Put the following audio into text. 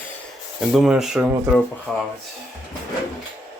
Він думає, що йому треба похавати.